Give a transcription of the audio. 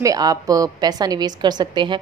में आप पैसा निवेश कर सकते हैं।